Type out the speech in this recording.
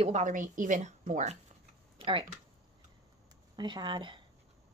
It will bother me even more. All right. I had